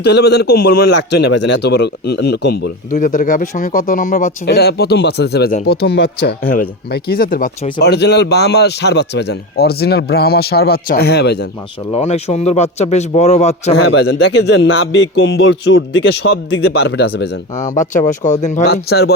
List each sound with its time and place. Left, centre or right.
0.0 s speech: left
11.9 s speech: left
14.1 s speech: left